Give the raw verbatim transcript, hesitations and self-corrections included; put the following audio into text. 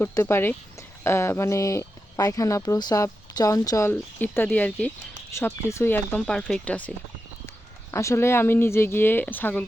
করতে পারে, মানে পায়খানা, প্রস্রাব, চঞ্চল ইত্যাদি আর কি, সব কিছুই একদম পারফেক্ট আছে। আসলে আমি নিজে গিয়ে ছাগল।